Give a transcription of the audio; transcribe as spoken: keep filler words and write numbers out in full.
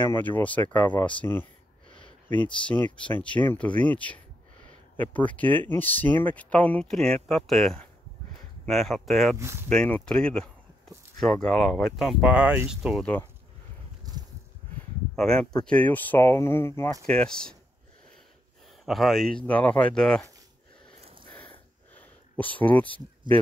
De você cavar assim vinte e cinco centímetros, vinte, é porque em cima é que está o nutriente da terra, né? A terra bem nutrida, jogar lá, vai tampar a raiz toda, ó. Tá vendo? Porque aí o sol não, não aquece a raiz, ela vai dar os frutos.